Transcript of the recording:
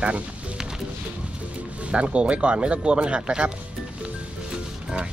ดันโก่งไว้ก่อนไม่ต้องกลัวมันหักนะครับ